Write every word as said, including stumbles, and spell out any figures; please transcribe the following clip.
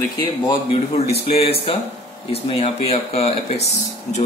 देखिए बहुत beautiful display है इसका। इसमें यहाँ पे आपका एपेक्स जो।